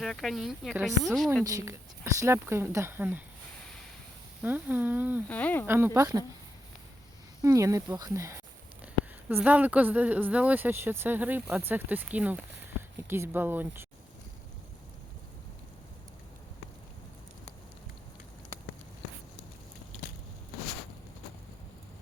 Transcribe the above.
Яка Красунчик. Шляпкою, да, ану. Ага. А ну пахне? Ні, не пахне. Здалеку здалося, що це гриб, а це хтось кинув якийсь балончик.